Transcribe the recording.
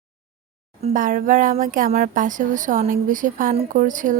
বারবার আমাকে আমার পাশে বসে অনেক বেশি ফান করছিল।